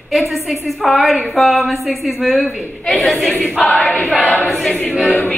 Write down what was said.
It's a 60s party from a 60s movie. It's a 60s party from a 60s movie.